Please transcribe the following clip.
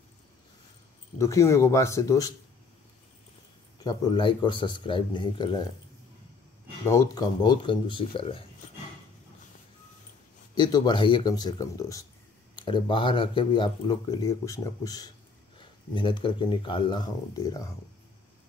दुखी हूँ एगो बात से दोस्त कि आप लोग लाइक और सब्सक्राइब नहीं कर रहे हैं, बहुत कम, बहुत कंजूसी कर रहे हैं। ये तो बढ़ाइए कम से कम दोस्त। अरे बाहर रह के भी आप लोग के लिए कुछ ना कुछ मेहनत करके निकाल रहा हूँ, दे रहा हूँ।